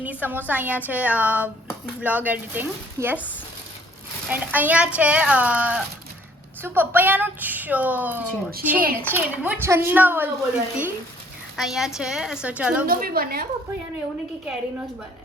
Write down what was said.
સમોસા અહીંયા છે, vlog editing, yes. And અહીંયા છે શું, પપૈયાનું છીણ. છીણ, હું છંદો બોલતી હતી. અહીંયા છે. સો ચલો. છુંદો બી બને પપૈયાનો, એવું નહીં કે કેરીનો જ બને.